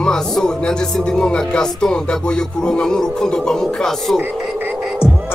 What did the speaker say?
Maso nanje sindimwo nka Gaston, ndagoye kuronka nk'urukundo rwa Mukaso.